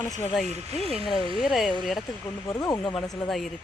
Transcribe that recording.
மனசில் தான் இருக்குது. எங்களை வேறு ஒரு இடத்துக்கு கொண்டு போகிறது உங்கள் மனசில் தான் இருக்குது.